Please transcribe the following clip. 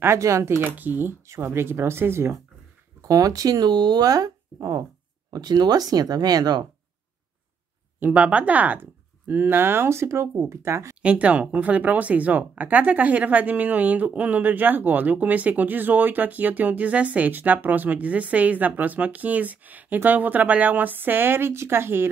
Adiantei aqui, deixa eu abrir aqui pra vocês verem, ó. Continua, ó, continua assim, ó, tá vendo, ó? Embabadado. Não se preocupe, tá? Então, como eu falei pra vocês, ó, a cada carreira vai diminuindo o número de argola. Eu comecei com 18, aqui eu tenho 17, na próxima 16, na próxima 15. Então, eu vou trabalhar uma série de carreiras.